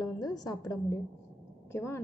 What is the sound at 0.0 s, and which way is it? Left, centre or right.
A woman's voice, centre.